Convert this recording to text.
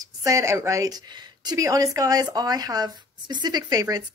Say it outright. To be honest, guys, I have specific favorites.